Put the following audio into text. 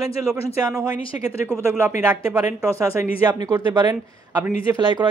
যে লোকেশন চেনানো হয়নি, সেক্ষেত্রে কবুতরগুলো আপনি রাখতে পারেন, টস আসাই নিজে আপনি করতে পারেন, আপনি নিজে ফ্লাই করার।